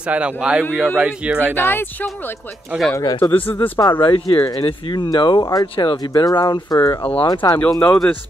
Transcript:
On why we are right here right now. Guys, show them really quick. Okay. So this is the spot right here, and if you know our channel, if you've been around for a long time, you'll know this